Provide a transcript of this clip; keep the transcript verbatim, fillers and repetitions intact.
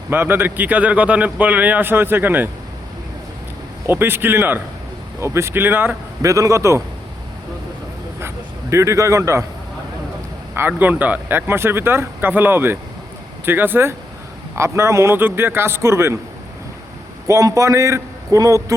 ভাই, আপনাদের কি কাজের কথা নে- বলে নিয়ে আসা হয়েছে এখানে? Office cleaner. Office cleaner, বেতন কত? ডিউটি কয় ঘন্টা? আট ঘন্টা। এক মাসের ভিতর কাফেলা হবে, ঠিক আছে? আপনারা মনোযোগ দিয়ে কাজ করবেন। কোম্পানির কোনো।